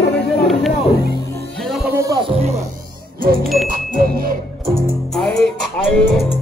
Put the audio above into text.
Vem geral, vem geral. Geral com a mão pra cima. Yeah, yeah, yeah, yeah. Aê, aê.